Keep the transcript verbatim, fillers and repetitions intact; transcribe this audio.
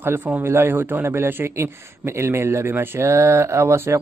خلفهم ولا يحيطون بشيء من علمه إلا بما شاء. وسع.